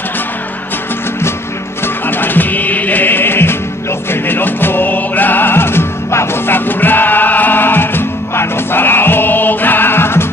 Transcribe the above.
Albañiles, los que me los cobran, vamos a currar, manos a la obra.